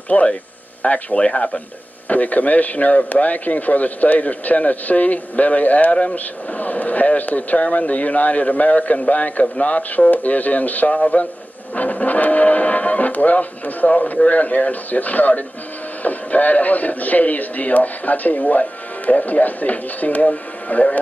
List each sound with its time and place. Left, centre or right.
0.1 s speech: left
2.0 s speech: left